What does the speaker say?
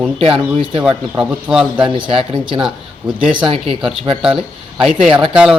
ఉంటే అనుభవిస్తే వాటిని ప్రభుత్వాలు దాన్ని సేకరించిన ఉద్దేశానికి ఖర్చు పెట్టాలి. అయితే ఎర్రకాలువ.